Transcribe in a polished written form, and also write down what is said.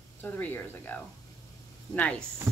So 3 years ago. Nice.